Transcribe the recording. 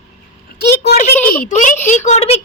কি করবি কি তুই, কি করবি?